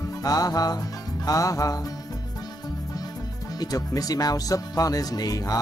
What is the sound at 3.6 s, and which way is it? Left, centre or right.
Speech, left.